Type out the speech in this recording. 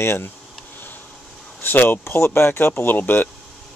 In. So pull it back up a little bit.